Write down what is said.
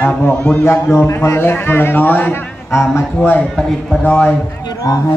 บอกบุญญาติโยมคนละเล็กคนละน้อยมาช่วยประดิษฐ์ประดอยให้